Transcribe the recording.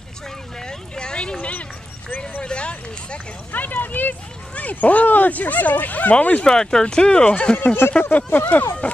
It's raining men. It's raining men. It's raining more of that in a second. Hi, doggies. Hi, Look, You're so Mommy's back there too.